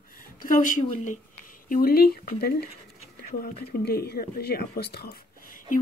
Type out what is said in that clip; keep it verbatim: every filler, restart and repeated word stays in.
دوكا واش يولي؟ يولي قبل نحو هكا تولي G apostrophe.